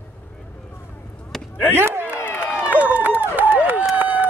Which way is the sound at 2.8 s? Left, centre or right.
Right.